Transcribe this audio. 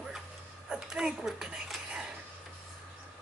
I think we're gonna get it.